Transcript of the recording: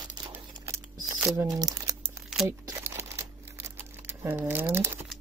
7, 8, and